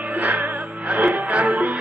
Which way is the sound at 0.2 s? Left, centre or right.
Right.